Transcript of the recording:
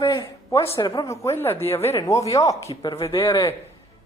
Può essere proprio quella di avere nuovi occhi per vedere.